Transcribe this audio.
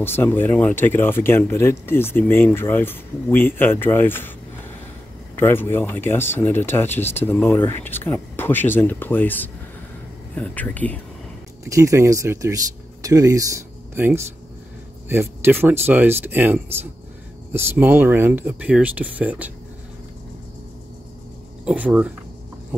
Assembly. I don't want to take it off again, but it is the main drive wheel, I guess, and it attaches to the motor. Just kind of pushes into place. Kind of tricky. The key thing is that there's two of these things. They have different sized ends. The smaller end appears to fit over a